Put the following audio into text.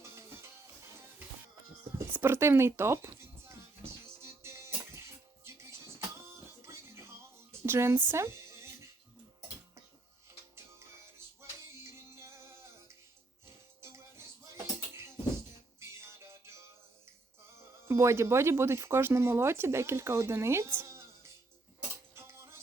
Спортивний топ. Джинси. Боді. Боді будуть в кожному лоті декілька одиниць.